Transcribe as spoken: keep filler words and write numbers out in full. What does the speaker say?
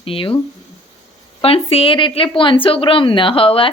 એવું? પણ શેર એટલે પાંચસો ગ્રામ ને હવા.